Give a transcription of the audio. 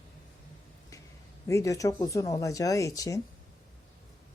Video çok uzun olacağı için.